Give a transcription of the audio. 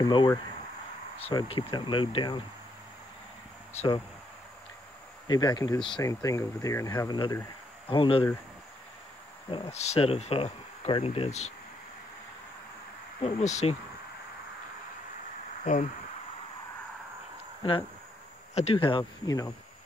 Mower, so I'd keep that mowed down. So maybe I can do the same thing over there and have a whole nother set of garden beds. But we'll see. And I do have, you know,